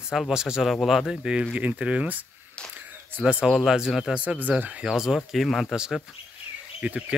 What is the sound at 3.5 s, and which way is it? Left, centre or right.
Speech, centre.